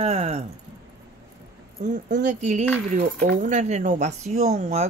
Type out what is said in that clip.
Un equilibrio o una renovación o